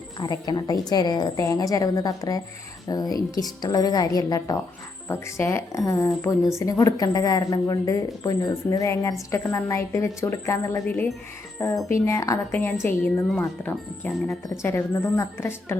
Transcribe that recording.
അരയ്ക്കണം കേട്ടോ. ഈ തേങ്ങ ചിരവുന്നത് അത്ര എനിക്കിഷ്ടമുള്ളൊരു കാര്യമല്ല കേട്ടോ. പക്ഷേ പൊന്നൂസിന് കൊടുക്കേണ്ട കാരണം കൊണ്ട് പൊന്നൂസിന് തേങ്ങ അരച്ചിട്ടൊക്കെ നന്നായിട്ട് വെച്ച് കൊടുക്കാന്നുള്ളതിൽ പിന്നെ അതൊക്കെ ഞാൻ ചെയ്യുന്നെന്ന് മാത്രം. എനിക്ക് അങ്ങനെ അത്ര ചിരവുന്നതൊന്നും അത്ര ഇഷ്ടമുള്ള.